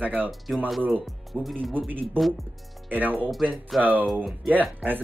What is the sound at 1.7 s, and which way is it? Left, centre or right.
A man's voice, right.